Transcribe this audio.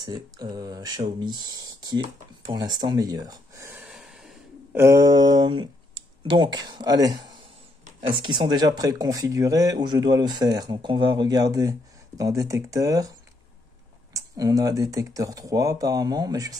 C'est Xiaomi qui est pour l'instant meilleur. Donc, allez, est-ce qu'ils sont déjà préconfigurés ou je dois le faire? Donc, on va regarder dans détecteur. On a détecteur 3 apparemment, mais je ne